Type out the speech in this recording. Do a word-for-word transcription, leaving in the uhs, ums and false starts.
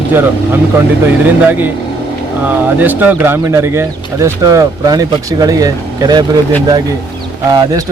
ಪೂಜ್ಯರು ಹಮ್ಮಿಕೊಂಡಿದ್ದು, ಇದರಿಂದಾಗಿ ಆ, ಅದೆಷ್ಟೋ ಗ್ರಾಮೀಣರಿಗೆ, ಅದೆಷ್ಟೋ ಪ್ರಾಣಿ ಪಕ್ಷಿಗಳಿಗೆ ಕೆರೆ ಅಭಿವೃದ್ಧಿಯಿಂದಾಗಿ ಆ, ಅದೆಷ್ಟೋ.